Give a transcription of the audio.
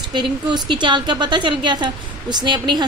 करीम को उसकी चाल का पता चल गया था। उसने अपनी।